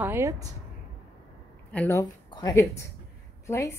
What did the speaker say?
Quiet. I love quiet place.